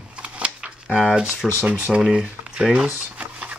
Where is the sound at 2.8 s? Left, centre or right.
Right.